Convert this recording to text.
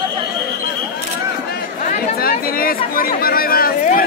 चल दिनेश, स्कोरिंग बनवाय.